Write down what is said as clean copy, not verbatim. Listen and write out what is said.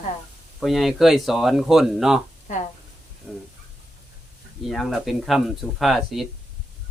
ค่ะ พ่อใหญ่เคยสอนคนเนาะ ค่ะ เอออีหยังล่ะเป็นคำสุภาษิต